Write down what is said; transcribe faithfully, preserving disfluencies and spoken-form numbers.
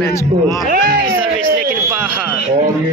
Match और लंबी service लेकिन बाहर। और ये।